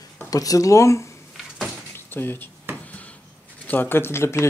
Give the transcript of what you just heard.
Под седлом стоять. Так, это для переднего.